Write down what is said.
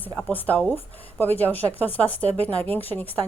Apostołów. Powiedział, że kto z was chce być największy, niech stanie.